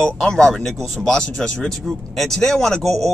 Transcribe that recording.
I'm Robert Nichols from Boston Trust Realty Group, and today I want to go